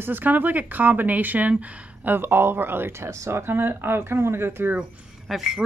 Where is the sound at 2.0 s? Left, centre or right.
Right.